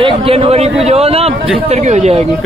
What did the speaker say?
1 जनवरी को जो है ना 75 की हो जाएगी।